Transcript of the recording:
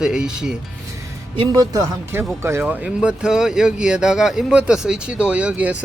AC 인버터 한번 켜볼까요? 인버터 여기에다가 인버터 스위치도 여기에.